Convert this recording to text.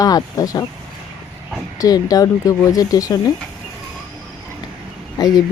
হাত পা সব। ট্রেনটাও ঢুকে পড়েছে স্টেশনে। এই যে।